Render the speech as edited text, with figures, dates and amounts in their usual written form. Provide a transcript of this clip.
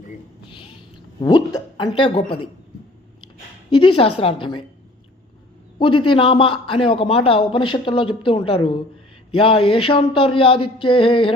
ఉత్ అంటే గొప్పది, ఇది శాస్త్రార్థమే. ఉదితి నామ అనే ఒక మాట ఉపనిషత్తుల్లో చెప్తూ ఉంటారు. యా ఏషాంతర్యాదిత్యే.